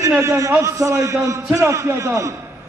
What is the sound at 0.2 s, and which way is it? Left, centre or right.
A man's voice, right.